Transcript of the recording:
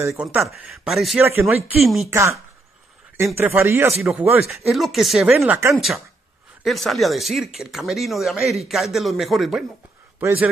De contar. Pareciera que no hay química entre Farías y los jugadores. Es lo que se ve en la cancha. Él sale a decir que el camerino de América es de los mejores. Bueno, puede ser.